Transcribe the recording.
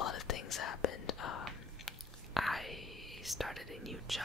Lot of things happened. I started a new job.